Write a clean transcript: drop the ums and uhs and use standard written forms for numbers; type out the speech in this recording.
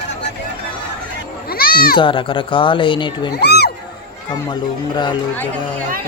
ఇంకా రకరకాలైనటువంటి కమ్మలు, ఉంగరాలు, జడ.